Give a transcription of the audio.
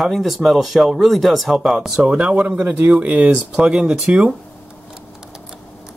Having this metal shell really does help out. So now what I'm going to do is plug in the two.